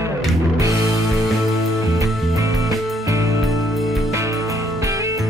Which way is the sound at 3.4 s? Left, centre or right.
Centre.